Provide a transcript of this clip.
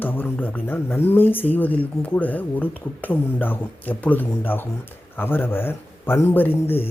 தவறுண்டு அப்படின்னா நன்மை செய்வதிலும் கூட ஒரு குற்றம் உண்டாகும். எப்பொழுதும் உண்டாகும்? அவரவர் பண்பறிந்து.